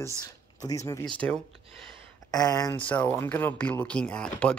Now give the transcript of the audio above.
For these movies too. And so I'm going to be looking at Bug.